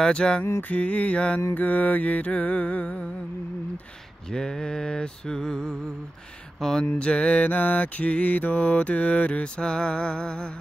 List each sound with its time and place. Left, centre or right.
0.0 s mantra: centre
0.6 s mantra: left
1.5 s mantra: left
4.3 s mantra: centre
7.0 s mantra: left